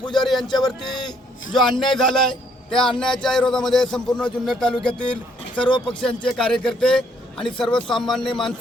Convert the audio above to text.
पुजारी यांच्यावरती जो अन्याय झाला आहे, त्या अन्यायाच्या विरोधामध्ये संपूर्ण जुन्नर तालुक्यातील सर्व पक्षांचे कार्यकर्ते आणि सर्वसामान्य माणसं.